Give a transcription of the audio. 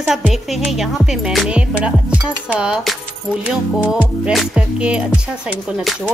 आप देख रहे हैं यहाँ पे मैंने बड़ा अच्छा सा मूलियों को प्रेस करके अच्छा सा इनको निचोड़।